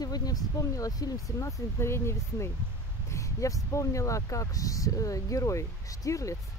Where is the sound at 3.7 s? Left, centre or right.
Left.